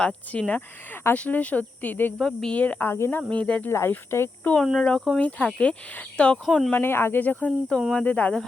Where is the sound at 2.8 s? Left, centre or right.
Left.